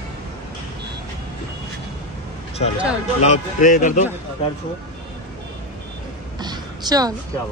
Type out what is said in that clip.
चलो लाओ ट्रे इधर दो, पैर छुओ। चलो। क्या?